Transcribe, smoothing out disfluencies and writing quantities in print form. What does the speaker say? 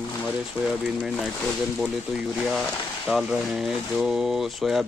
हमारे सोयाबीन में नाइट्रोजन बोले तो यूरिया डाल रहे हैं, जो सोयाबीन।